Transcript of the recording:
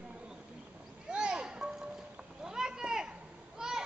Three.